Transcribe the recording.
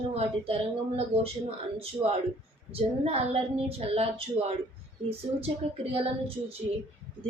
వాటి తరంగముల ఘోషను అణచువాడు, జనుల అల్లరిని చల్లార్చువాడు. ఈ సూచక క్రియలను చూచి.